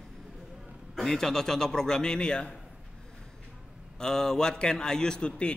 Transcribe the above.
Ini contoh-contoh programnya ini ya. What can I use to teach?